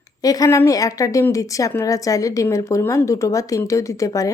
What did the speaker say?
এখানে আমি একটা ডিম দিচ্ছি, আপনারা চাইলে ডিমের পরিমাণ দুটো বা তিনটেও দিতে পারেন।